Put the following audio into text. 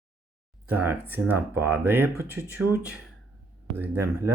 Так, ціна падає по чуть-чуть. Зайдемо глянемо.